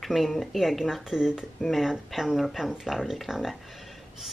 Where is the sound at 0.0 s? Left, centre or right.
Centre.